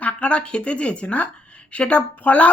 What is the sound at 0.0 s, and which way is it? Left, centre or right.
A woman's voice, left.